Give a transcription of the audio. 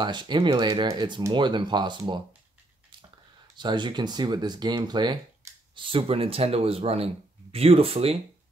Emulator, it's more than possible. So as you can see with this gameplay, Super Nintendo is running beautifully.